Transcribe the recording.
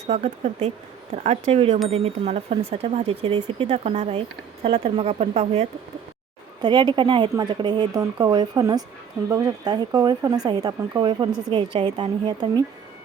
स्वागत करते. तर आजच्या व्हिडिओमध्ये मी तुम्हाला फणसाच्या भाजीची रेसिपी दाखवणार आहे. चला तर मग आपण पाहूयात. तर या ठिकाणी आहेत माझ्याकडे हे दोन कवळे फणस. तुम्ही बघू शकता, हे कवळे फणस आहेत. आपण कवळे फणसच घ्यायचे आहेत आणि हे आता मी